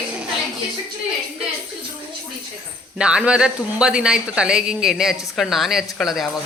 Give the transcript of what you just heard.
ನಾನು ಮಾತ್ರ ತುಂಬ ದಿನ ಆಯಿತು ತಲೆಗೆ ಹಿಂಗೆ ಎಣ್ಣೆ ಹಚ್ಚಿಸ್ಕೊಂಡು, ನಾನೇ ಹಚ್ಕೊಳ್ಳೋದು ಯಾವಾಗ.